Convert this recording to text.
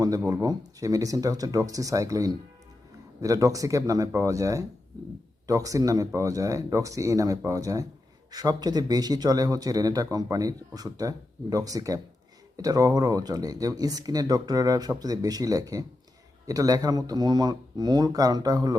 সম্বন্ধে বলবো। সেই মেডিসিনটা হচ্ছে ডক্সিসাইক্লিন, যেটা ডক্সিক্যাপ নামে পাওয়া যায়, ডক্সিন নামে পাওয়া যায়, ডক্সি এ নামে পাওয়া যায়। সবচেয়ে বেশি চলে হচ্ছে রেনেটা কোম্পানির ওষুধটা ডক্সিক্যাপ। এটা রহরহ চলে, যে স্কিনের ডক্টরেরা সবচেয়ে বেশি লেখে। এটা লেখার মতো মূল কারণটা হলো।